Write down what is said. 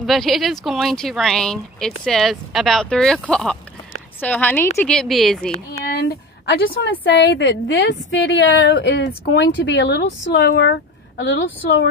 But it is going to rain. It says about 3 o'clock. So I need to get busy. And I just want to say that this video is going to be a little slower.